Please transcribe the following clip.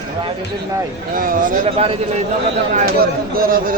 আগের দিন নাই, বাড়ি দিলে।